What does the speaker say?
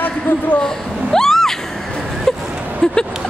Contro.